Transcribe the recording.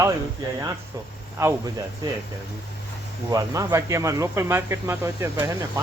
40 રૂપિયા 800, આવું બજાર છે અત્યારે ગુવારમાં. બાકી અમારે લોકલ માર્કેટમાં તો અત્યારે ભાઈ છે ને.